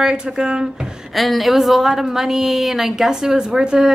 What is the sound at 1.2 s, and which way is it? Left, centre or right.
A woman's voice, centre.